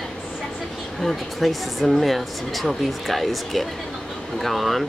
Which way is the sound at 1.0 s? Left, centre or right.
Centre.